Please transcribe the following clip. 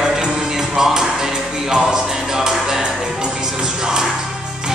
Are doing is wrong, and if we all stand up, then they won't be so strong.